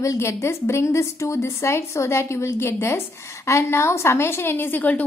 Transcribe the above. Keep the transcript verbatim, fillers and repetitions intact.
Will get this. Bring this to this side so that you will get this. And now summation n is equal to